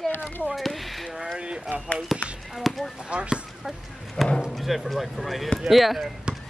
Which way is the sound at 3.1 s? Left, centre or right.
Right.